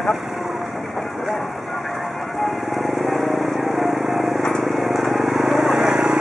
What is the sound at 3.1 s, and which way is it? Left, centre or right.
Vehicle, centre.